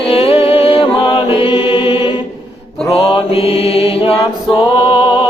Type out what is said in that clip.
І малі, промінням.